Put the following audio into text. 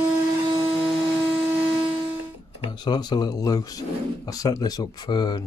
Right, so that's a little loose. I set this up for